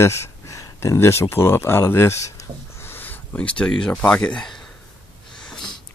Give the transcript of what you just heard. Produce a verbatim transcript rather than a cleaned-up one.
This, then this will pull up out of this. We can still use our pocket.